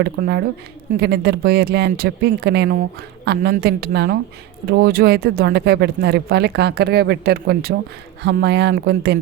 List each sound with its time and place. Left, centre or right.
0.0 s speech: right